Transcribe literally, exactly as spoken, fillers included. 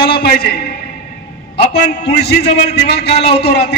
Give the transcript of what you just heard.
झाला पाहिजे. आपण तुळशीजवळ दिवा का लावतो रात्री?